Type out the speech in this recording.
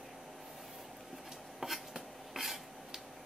(no speech)